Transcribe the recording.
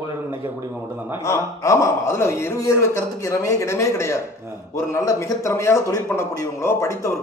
நினைக்கக்கூடியவங்க மட்டும்தானா? ஆமா ஆமா, அதுல இரு கருத்துக்கு இடமே கிடையாது. ஒரு நல்ல மிக திறமையாக தொழில் பண்ணக்கூடியவங்களோ படித்தவர்களோ.